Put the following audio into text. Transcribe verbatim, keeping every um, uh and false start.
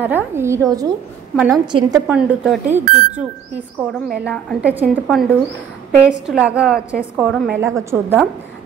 ఈరోజు మనం చింతపండుతోటి గుజ్జు తీసుకోవడం ఎలా అంటే చింతపండు పేస్ట్ లాగా చేసుకోవడం ఎలాగో చూద్దాం.